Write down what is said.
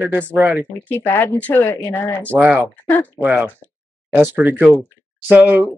Different varieties. We keep adding to it, you know. Wow. Wow. That's pretty cool. So